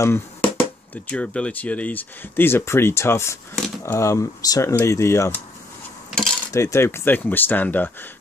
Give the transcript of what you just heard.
The durability of these. These are pretty tough. Certainly they can withstand a